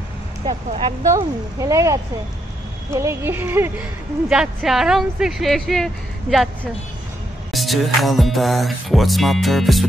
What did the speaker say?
দেখো একদম হেলে গেছে, হেলে গিয়ে যাচ্ছে, আরামসে শুয়ে শুয়ে যাচ্ছে। To hell and back. What's my purpose?